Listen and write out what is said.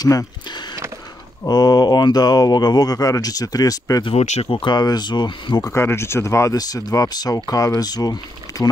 Onda ovoga Vuka Karadžića 35, Vučjak u kavezu, Vuka Karadžića 20, dva psa u kavezu, tu.